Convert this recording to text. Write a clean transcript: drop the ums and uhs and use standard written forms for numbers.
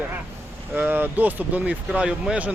Доступ до них вкрай обмежений.